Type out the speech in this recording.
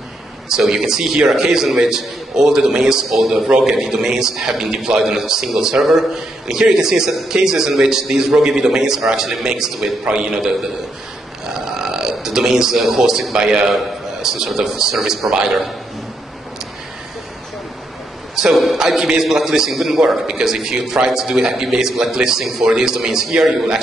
So you can see here a case in which all the domains, all the rogue AV domains have been deployed on a single server. And here you can see some cases in which these rogue AV domains are actually mixed with probably, you know, the domains hosted by some sort of service provider. So IP-based blacklisting wouldn't work, because if you try to do IP-based blacklisting for these domains here, you will actually